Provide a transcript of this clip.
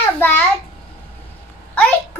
About.